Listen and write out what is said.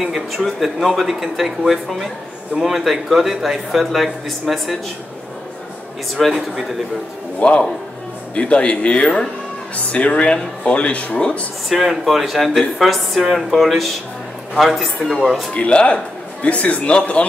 A truth that nobody can take away from me. The moment I got it, I felt like this message is ready to be delivered. Wow. Did I hear Syrian Polish roots? Syrian Polish. I'm the first Syrian Polish artist in the world. Gilad, this is not only